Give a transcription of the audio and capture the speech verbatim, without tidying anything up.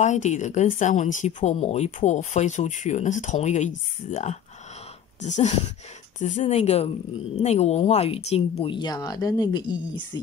的跟三魂七魄某一魄飞出去了，那是同一个意思啊，只是只是那个那个文化语境不一样啊，但那个意义是。